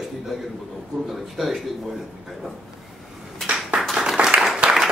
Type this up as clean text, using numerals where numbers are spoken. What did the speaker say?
していただけることを心から期待してご挨拶に変えます。